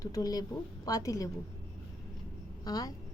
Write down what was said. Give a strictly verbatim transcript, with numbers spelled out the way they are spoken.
দুটো লেবু, পাতি লেবু আর।